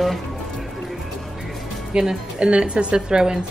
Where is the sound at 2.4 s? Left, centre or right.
Right.